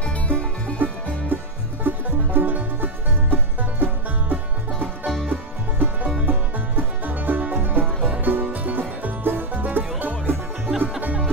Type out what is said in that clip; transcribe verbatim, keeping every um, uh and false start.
(no speech)